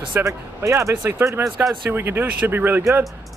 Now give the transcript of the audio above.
Pacific. But yeah, basically 30 minutes, guys, see what we can do. Should be really good.